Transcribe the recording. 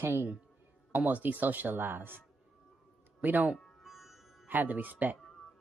Almost desocialized. We don't have the respect.